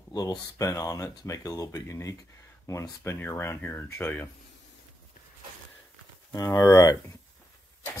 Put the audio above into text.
Little spin on it to make it a little bit unique. I want to spin you around here and show you. All right.